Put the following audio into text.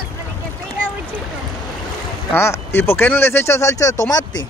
Para que tenga mucho. Ah, ¿y por qué no les echas salsa de tomate?